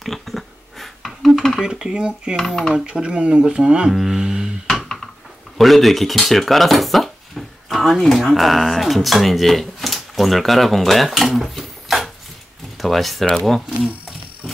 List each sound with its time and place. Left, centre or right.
0.0 s a sound: centre
1.6 s speech: centre
2.3 s speech: centre
2.7 s speech: centre
3.9 s speech: centre
4.2 s music: centre
5.6 s speech: centre